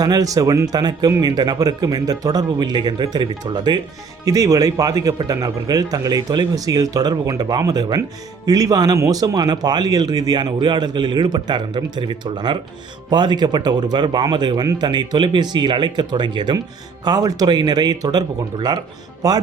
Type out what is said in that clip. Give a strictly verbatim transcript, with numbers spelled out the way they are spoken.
Sanal seven தனக்கும் இந்த நபருக்கும் எந்த தொடர்பும் இல்லை என்று தெரிவித்துள்ளது. இதேவேளை பாதிக்கப்பட்ட நபர்கள் தங்களை தொலைபேசியில் தொடர்பு கொண்ட வாமதேவன் இழிவான, மோசமான பாலியல் ரீதியான உரையாடல்களில் ஈடுபட்டார் என்றும் தெரிவித்துள்ளனர். பாதிக்கப்பட்ட ஒருவர் வாமதேவன் தன்னை தொலைபேசியில் அழைக்கத் தொடங்கியதும் காவல்துறையினரை தொடர்பு கொண்டுள்ளார்.